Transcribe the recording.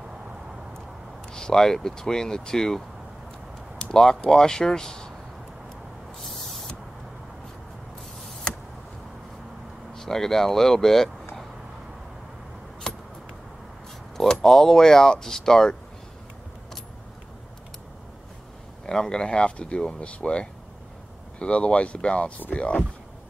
Slide it between the two lock washers. Snug it down a little bit. Pull it all the way out to start. And I'm going to have to do them this way because otherwise the balance will be off.